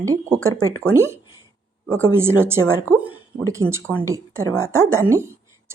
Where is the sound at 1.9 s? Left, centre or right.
Right.